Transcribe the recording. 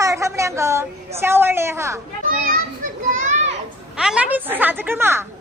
他们两个小娃儿的哈。我要吃根儿。啊，那你吃啥子根儿嘛？